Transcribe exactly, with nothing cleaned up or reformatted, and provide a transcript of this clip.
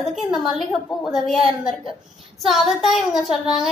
இந்த மல்லிகைப்பூ உதவியாக இருந்திருக்கு. ஸோ அதை தான் இவங்க சொல்கிறாங்க.